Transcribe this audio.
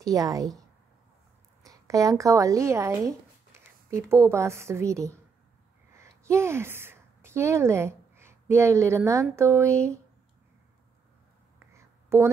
Tiaj. Kaj ankaŭ aliaj vi povas vidi. Jes, tiele niaj lernantoj bone.